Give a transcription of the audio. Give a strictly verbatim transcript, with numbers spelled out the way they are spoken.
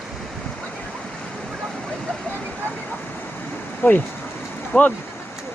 Hoy, wag.